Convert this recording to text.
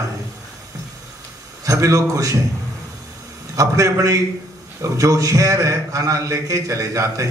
है, सभी लोग खुश हैं, अपने अपने जो शहर है खाना लेके चले जाते हैं।